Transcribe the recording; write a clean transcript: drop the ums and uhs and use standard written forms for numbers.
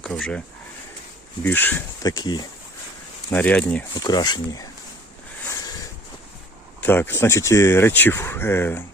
Вже більш такі нарядні, окрашені. Так, значить, Red Chief.